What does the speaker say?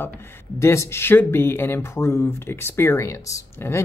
This should be an improved experience. And then